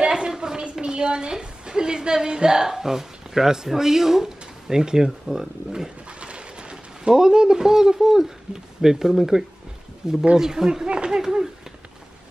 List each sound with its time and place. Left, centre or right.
0.0 s a woman's voice: right
6.0 s a sound: right
7.2 s speech: right